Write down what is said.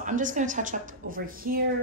I'm just gonna touch up over here.